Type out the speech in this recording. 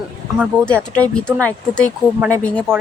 আমার বৌদি এতটাই ভীতু না, একটুতেই খুব মানে ভেঙে পড়ে।